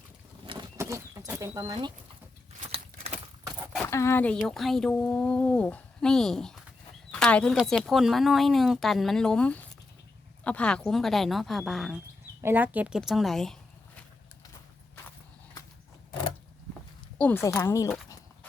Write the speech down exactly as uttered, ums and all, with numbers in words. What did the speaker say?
นี่มันจะเป็นประมาณนี้ อ่า เดี๋ยวยกให้ดู นี่ ปลายเพิ่นก็เสียพ่นมาน้อยนึงกันมันล้ม เอาผ้าคลุมก็ได้เนาะผ้าบาง เวลาเก็บเก็บจังได อุ้มใส่ถังนี่ลูก